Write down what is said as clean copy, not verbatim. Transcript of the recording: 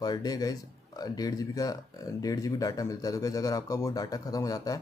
Per day guys 1.5 GB का 1.5 GB data मिलता है। तो गाइस अगर आपका वो डाटा ख़त्म हो जाता है।